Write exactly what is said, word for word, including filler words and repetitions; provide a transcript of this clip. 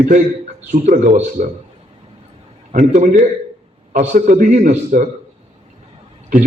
तिथं एक सूत्र गवसलं आणि ते म्हणजे असं कधीही नसतं. की.